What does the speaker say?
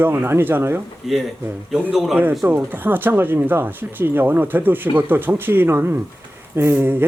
고향은 아니잖아요. 예. 예. 영동으로 알고 있습니다. 예, 또 마찬가지입니다. 실제 이제 어느 대도시고 또 정치인은 예,